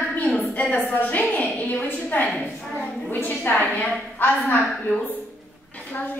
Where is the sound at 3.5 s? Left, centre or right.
Left.